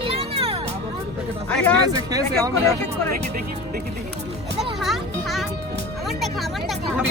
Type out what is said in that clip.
খেয়েছে খেয়েছে। দেখি দেখি দেখি দেখি। খা খা, আমারটা খা, আমারটা খা।